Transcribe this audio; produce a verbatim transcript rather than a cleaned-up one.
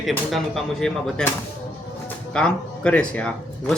કે મુંડાનું કામ છે, એમાં બધામાં કામ કરે છે આ.